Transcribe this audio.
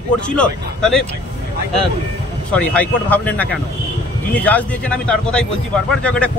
করছিল, তাহলে sorry high court ভাবলেন না কেন? যিনি জাজ দিয়েছেন আমি তার কথাই বলছি বারবার, যে এটা।